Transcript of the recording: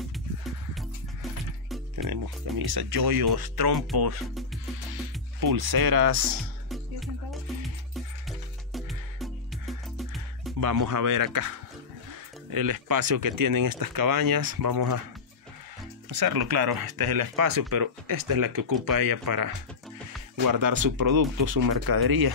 Tenemos camisas, yoyos, trompos, pulseras. Vamos a ver acá el espacio que tienen estas cabañas. Vamos a hacerlo claro. Este es el espacio, pero esta es la que ocupa ella para guardar su producto, su mercadería.